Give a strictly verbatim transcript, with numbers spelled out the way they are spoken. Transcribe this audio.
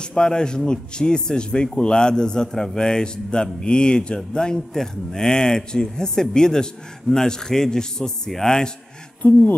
Para as notícias veiculadas através da mídia, da internet, recebidas nas redes sociais, tudo.